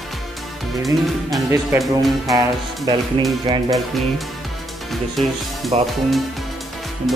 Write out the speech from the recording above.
Living, and this bedroom has balcony, giant balcony. This is bathroom.